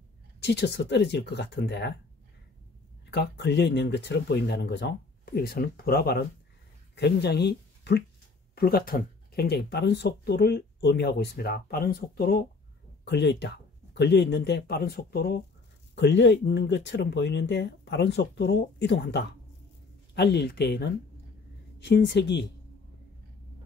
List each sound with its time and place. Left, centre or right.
0.4 s speech: left
3.1 s speech: left